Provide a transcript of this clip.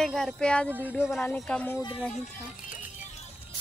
घर पे आज वीडियो बनाने का मूड नहीं था।